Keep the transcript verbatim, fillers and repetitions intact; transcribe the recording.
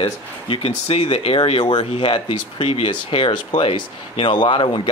You can see the area where he had these previous hairs placed. You know, a lot of when